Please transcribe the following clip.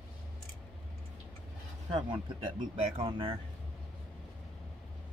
Probably want to put that boot back on there.